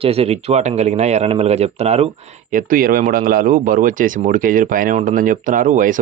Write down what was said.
వచ్చేసి రిచ్ వాటం కలిగిన ఎర్రనెమలుగా చెప్తున్నారు. ఎత్తు 23 అంగుళాలు, బరువు వచ్చేసి 3 కేజీలు పైనే ఉంటుందని చెప్తున్నారు. వయసు.